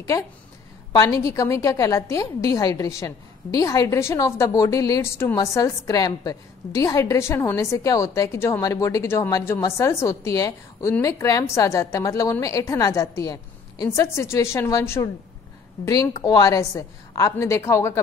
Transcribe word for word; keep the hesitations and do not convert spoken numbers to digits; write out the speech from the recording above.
ठीक है, पानी की कमी क्या कहलाती है? Dehydration. Dehydration of the body leads to muscles cramp. Dehydration होने से क्या होता है कि जो हमारी बॉडी की जो हमारी जो मसल्स होती है उनमें क्रैम्प्स आ जाता है, मतलब उनमें ऐंठन आ जाती है। In such situation one should drink O R S. आपने देखा होगा।